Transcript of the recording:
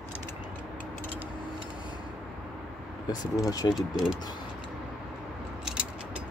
Essa borrachinha de dentro.